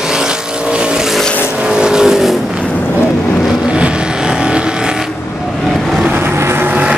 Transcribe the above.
(no speech)